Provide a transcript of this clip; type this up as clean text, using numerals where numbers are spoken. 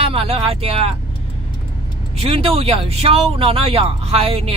Mas lawv hais tias Tswv Ntuj Yawm Saub no na yom, hais niam.